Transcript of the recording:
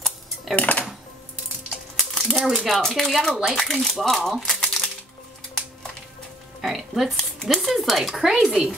There we go. There we go. Okay, we got a light pink ball. All right, this is like crazy.